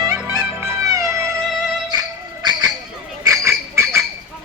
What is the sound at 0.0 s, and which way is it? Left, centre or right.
Music, right.